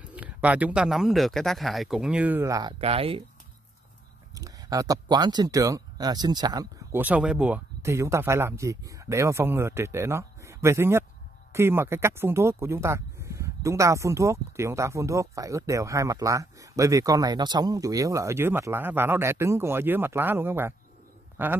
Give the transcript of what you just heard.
Và chúng ta nắm được cái tác hại cũng như là cái tập quán sinh trưởng, sinh sản của sâu ve bùa thì chúng ta phải làm gì để mà phòng ngừa triệt để nó. Về thứ nhất, khi mà cái cách phun thuốc của chúng ta phun thuốc thì chúng ta phun thuốc phải ướt đều hai mặt lá, bởi vì con này nó sống chủ yếu là ở dưới mặt lá và nó đẻ trứng cũng ở dưới mặt lá luôn các bạn.